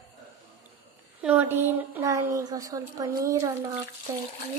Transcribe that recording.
ನೋಡಿ, ನಾನೀಗ ಸ್ವಲ್ಪ ನೀರನ್ನು ಹಾಕ್ತಾ ಇದ್ದೀನಿ.